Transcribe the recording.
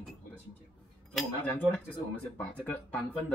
的清洁。所以我们要怎样做呢？就是我们先把这个单份的。